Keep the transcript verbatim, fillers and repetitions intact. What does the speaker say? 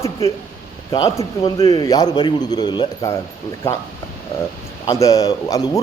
காற்றுக்கு காற்றுக்கு வந்து யாரும் வரி கொடுக்கறது இல்லை. கா கா அந்த அந்த ஊர்.